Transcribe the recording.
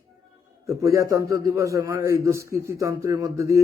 তো প্রজাতন্ত্র দিবস আমার এই দুষ্কৃতিতন্ত্রের মধ্যে দিয়ে।